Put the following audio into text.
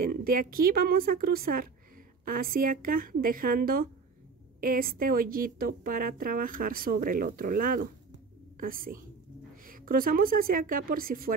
De aquí vamos a cruzar hacia acá, dejando este hoyito para trabajar sobre el otro lado. Así. Cruzamos hacia acá por si fuera.